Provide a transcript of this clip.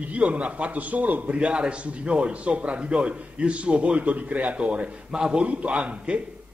Dio non ha fatto solo brillare su di noi, sopra di noi, il suo volto di creatore, ma ha voluto anche